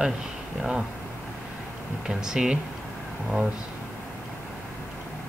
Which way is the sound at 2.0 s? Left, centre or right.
Centre.